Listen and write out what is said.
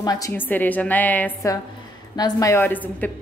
Tomatinho cereja nessa, nas maiores um